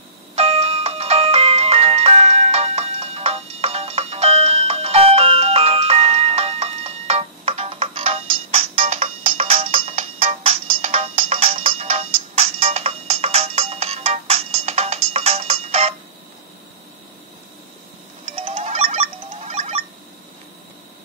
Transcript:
(no speech)